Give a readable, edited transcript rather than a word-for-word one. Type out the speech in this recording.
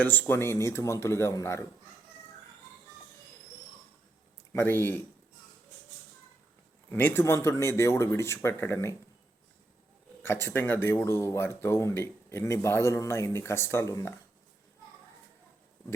తెలుసుకొని నీతిమంతులుగా ఉన్నారు. మరి నీతిమంతుడిని దేవుడు విడిచిపెట్టడని, ఖచ్చితంగా దేవుడు వారితో ఉండి ఎన్ని బాధలున్నా ఎన్ని కష్టాలున్నా.